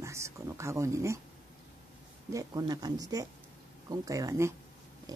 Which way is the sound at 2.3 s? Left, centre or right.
Centre.